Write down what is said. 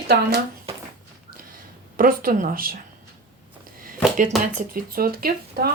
Сметана. Просто наша. 15% та.